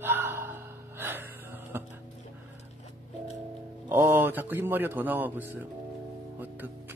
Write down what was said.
자꾸 흰머리가 더 나와보세요. 어떡해.